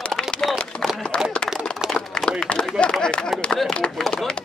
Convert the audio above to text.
Wait, I got 24.6.